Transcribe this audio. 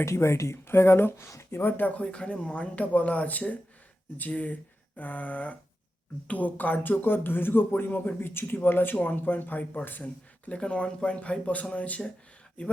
T by D হয়ে গেল। এবার দেখো, এখানে মানটা বলা আছে যে কার্যকর দৈর্ঘ্য পরিমাপের বিচ্যুতি বলা আছে 1.5%। তাহলে এখানে 1.5 বসানো হয়েছে। এবার।